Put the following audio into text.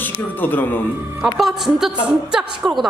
시끄럽게 떠들어 넌. 아빠가 진짜 진짜 시끄럽고.